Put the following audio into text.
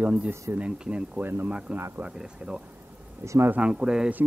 40周年記念公演の幕が開くわけですけど、島田さん、これ新